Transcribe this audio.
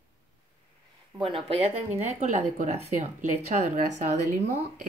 Bueno, pues ya terminé con la decoración. Le he echado el glasado de limón.